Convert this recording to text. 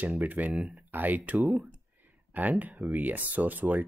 Between I2 and Vs, source voltage.